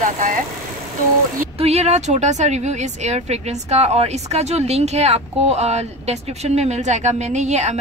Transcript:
जाता है। तो ये रहा छोटा सा रिव्यू इस एयर फ्रेग्रेंस का, और इसका जो लिंक है आपको डिस्क्रिप्शन में मिल जाएगा। मैंने ये